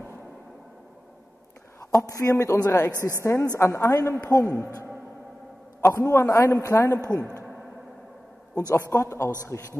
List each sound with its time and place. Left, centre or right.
2.0 s a man's voice: left
2.9 s a woman's voice: right
3.5 s a man's voice: left
4.6 s a woman's voice: right
5.8 s a man's voice: left
7.0 s a woman's voice: right
8.5 s a man's voice: left